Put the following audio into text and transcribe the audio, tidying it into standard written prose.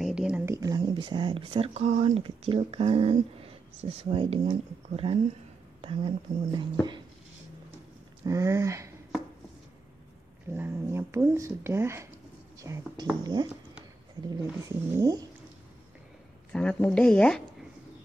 Dia nanti gelangnya bisa dibesarkan, dikecilkan sesuai dengan ukuran tangan penggunanya. Nah, gelangnya pun sudah jadi ya. Bisa dilihat di sini. Sangat mudah ya.